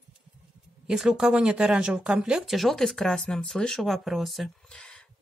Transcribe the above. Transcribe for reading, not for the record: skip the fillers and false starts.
Если у кого нет оранжевого в комплекте, желтый с красным. Слышу вопросы.